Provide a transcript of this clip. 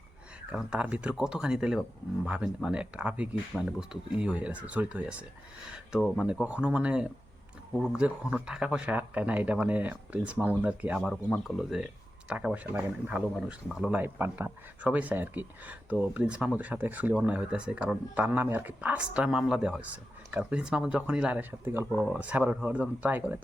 কারণ তার ভিতরে কতখানি তাহলে ভাবেন, মানে একটা আবেগিক মানে বস্তু হয়ে আছে, জড়িত হয়ে আছে। তো মানে কখনো মানে পুরুষ যে কখনো টাকা পয়সা আটকায় না, এটা মানে প্রিন্স মামুন আর কি আবারও প্রমাণ করলো যে টাকা পয়সা লাগে না, ভালো মানুষ, ভালো লাইফ পার্টনার সবাই চায় আর কি। তো প্রিন্স মাহমুদের সাথে অ্যাকচুয়ালি অন্যায় হইতেছে, কারণ তার নামে আর কি 5টা মামলা দেওয়া হয়েছে। কারণ প্রিন্স মাহমুদ যখনই লাইলার সাথে অল্প সেপারেট হওয়ার যখন ট্রাই করে।